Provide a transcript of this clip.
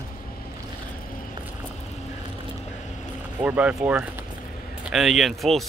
4x4, and again, full